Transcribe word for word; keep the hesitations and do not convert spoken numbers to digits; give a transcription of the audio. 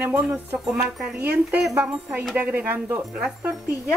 Tenemos nuestro comal caliente, vamos a ir agregando las tortillas.